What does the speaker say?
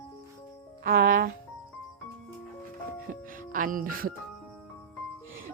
Ah, andut.